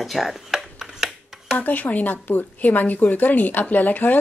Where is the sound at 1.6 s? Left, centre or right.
Left.